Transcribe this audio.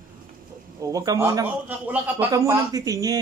O, wag ka munang, Walang wag ka munang titingin.